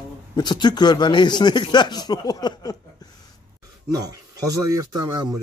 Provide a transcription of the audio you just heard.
Mint a tükörben néznék, tesó. Na, hazaértem, elmondjam.